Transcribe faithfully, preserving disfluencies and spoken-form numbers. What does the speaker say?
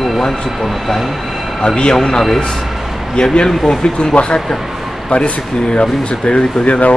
Once Upon a Time, había una vez, y había un conflicto en Oaxaca. Parece que abrimos el periódico el día de ahora.